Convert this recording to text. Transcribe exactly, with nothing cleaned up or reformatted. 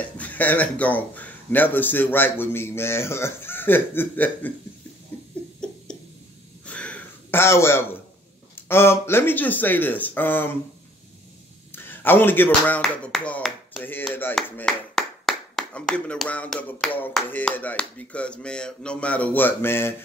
That ain't gonna never sit right with me, man. However, um, let me just say this. Um, I want to give a round of applause to Head Ice, man. I'm giving a round of applause to Head Ice because, man, no matter what, man,